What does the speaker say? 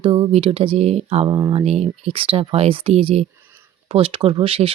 তো ভিডিওটা যে মানে এক্সট্রা ভয়েস দিয়ে যে পোস্ট করব সে।